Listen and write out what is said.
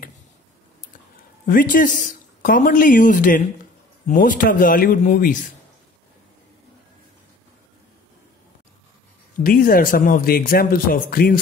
Which is commonly used in most of the Hollywood movies. These are some of the examples of green